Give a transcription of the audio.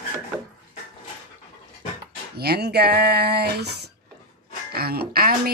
Yan guys. Ang aming